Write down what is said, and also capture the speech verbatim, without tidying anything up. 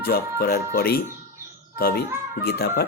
জপ করার পরেই তবে গীতা পাঠ।